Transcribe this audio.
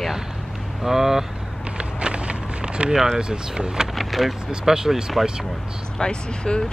Yeah. To be honest, it's food. Especially spicy ones. Spicy food?